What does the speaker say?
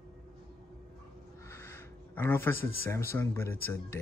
I don't know if I said Samsung, but it's a